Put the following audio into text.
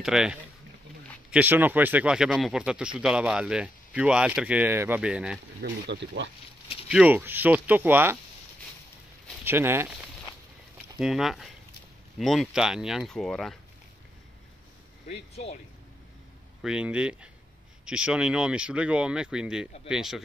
Tre, che sono queste qua che abbiamo portato su dalla valle, più altre che va bene. Abbiamo buttati qua. Più sotto qua ce n'è una montagna ancora. Rizzoli. Quindi ci sono i nomi sulle gomme, quindi penso che